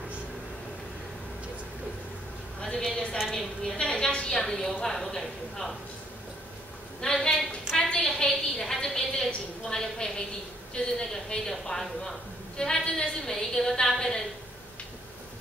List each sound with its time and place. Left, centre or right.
2.6 s a woman's voice: centre
3.7 s a woman's voice: centre
7.0 s a woman's voice: centre